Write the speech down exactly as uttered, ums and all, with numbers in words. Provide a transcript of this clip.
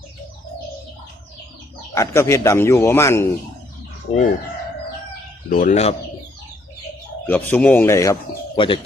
อัดก็เพชรดำอยู่ประมาณ โอ้ โดนแล้วครับ เกือบชั่วโมงได้ครับกว่าจะ